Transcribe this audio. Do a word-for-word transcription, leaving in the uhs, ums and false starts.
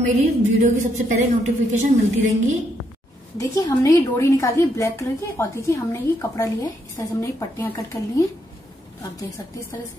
मेरी वीडियो की सबसे पहले नोटिफिकेशन मिलती रहेंगी। देखिए हमने ये डोरी निकाली है ब्लैक कलर की और देखिए हमने ये कपड़ा लिया है, इस तरह से हमने ये पट्टियां कट कर ली हैं, तो आप देख सकते हैं इस तरह से।